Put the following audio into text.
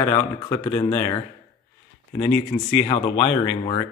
That out and clip it in there. And then you can see how the wiring works.